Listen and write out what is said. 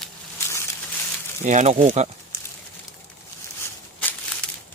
นี่ฮะนกฮูกครับ